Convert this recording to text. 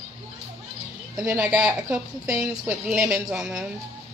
And then I got a couple of things with lemons on them.